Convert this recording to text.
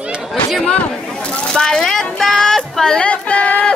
Where's your mom? Paletas, paletas.